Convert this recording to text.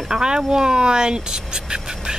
I want.